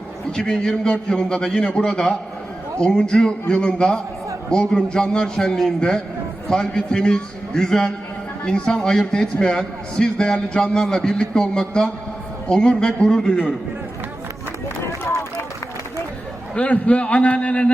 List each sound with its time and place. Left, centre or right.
0.3 s a man's voice: centre
16.6 s a man's voice: left